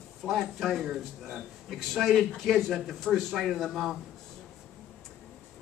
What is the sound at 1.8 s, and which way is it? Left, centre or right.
Speech, centre.